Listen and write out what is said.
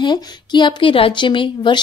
है कि आपके राज्य में वर्षा।